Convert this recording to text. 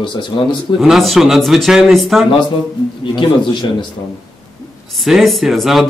Сесія? Вона не скликана. У нас що, надзвичайний стан? У нас який надзвичайний стан? Сесія за